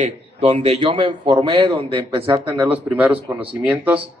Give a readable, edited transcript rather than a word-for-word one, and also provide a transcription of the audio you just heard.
Donde yo me formé, donde empecé a tener los primeros conocimientos.